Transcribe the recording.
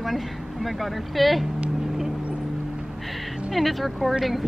Oh my god, her face. And it's recording.